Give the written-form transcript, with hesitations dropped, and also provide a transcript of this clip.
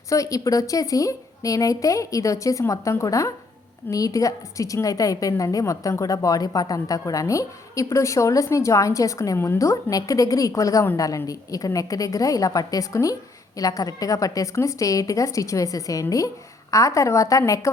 So ఇప్పుడు వచ్చేసి నేనైతే ఇది వచ్చేసి మొత్తం కూడా నీట్గా స్టిచ్చింగ్ అయితే అయిపోయిందండి. మొత్తం కూడా బాడీ పార్ట్ అంతా కూడా. ఇప్పుడు షోల్డర్స్ని జాయిన్ చేసుకునే ముందు నెక్ దగ్గర ఈక్వల్గా ఉండాలండి. ఇక్కడ నెక్ దగ్గర ఇలా పట్టేసుకుని, ఇలా కరెక్ట్గా పట్టేసుకుని స్ట్రేట్గా స్టిచ్ వేసేసేయండి. ఆ తర్వాత నెక్.